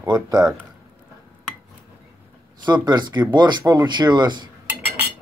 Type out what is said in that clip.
Вот так. Суперский борщ получилось.